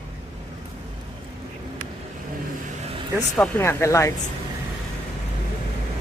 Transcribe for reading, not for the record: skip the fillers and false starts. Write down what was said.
Just stopping at the lights.